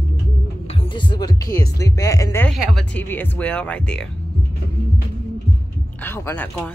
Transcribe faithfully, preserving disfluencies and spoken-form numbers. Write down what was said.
This is where the kids sleep at, and they have a T V as well right there. I hope I'm not going.